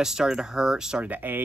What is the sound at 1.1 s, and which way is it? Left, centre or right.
Speech, right.